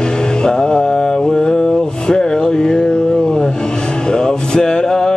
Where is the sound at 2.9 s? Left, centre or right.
Left.